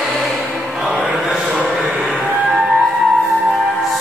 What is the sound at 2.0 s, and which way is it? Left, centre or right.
Music, centre.